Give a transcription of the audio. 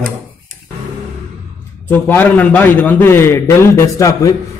So பாருங்க நண்பா, இது வந்து டெல் டெஸ்க்டாப்பு.